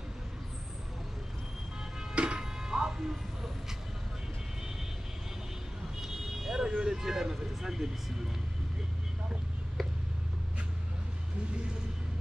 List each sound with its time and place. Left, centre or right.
2.1 s music: right
5.9 s car alarm: centre
6.8 s vehicle: centre